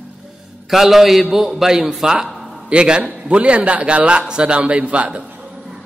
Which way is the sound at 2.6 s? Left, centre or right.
Centre.